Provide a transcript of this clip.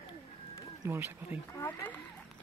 Motorcycle thing. What happened?